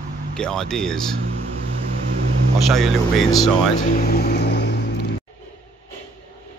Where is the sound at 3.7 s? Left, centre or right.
Left.